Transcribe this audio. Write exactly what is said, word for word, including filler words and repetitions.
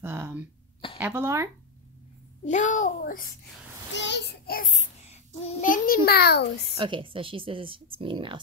Um, Avalar? No, this is Minnie Mouse. Okay, so she says it's Minnie Mouse.